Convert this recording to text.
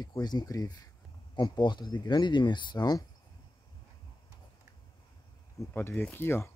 Que coisa incrível. Com portas de grande dimensão. Pode ver aqui, ó.